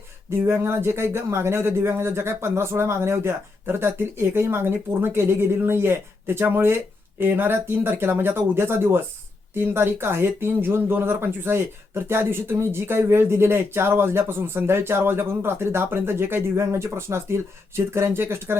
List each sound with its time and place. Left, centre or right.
0.3 s speech: right